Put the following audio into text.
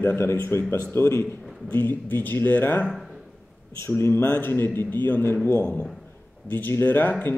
Data dai suoi pastori, vigilerà sull'immagine di Dio nell'uomo, vigilerà che